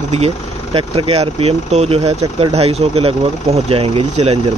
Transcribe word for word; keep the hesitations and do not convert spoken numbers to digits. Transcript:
दिए ट्रैक्टर के R P M, तो जो है चक्कर ढाई सौ के लगभग पहुंच जाएंगे जी चैलेंजर।